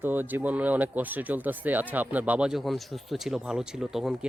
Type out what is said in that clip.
তো জীবনে অনেক কষ্ট চলতেছে। আচ্ছা, আপনার বাবা যখন সুস্থ ছিল, ভালো ছিল, তখন কি